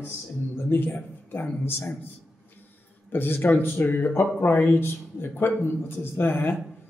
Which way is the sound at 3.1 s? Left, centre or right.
Left.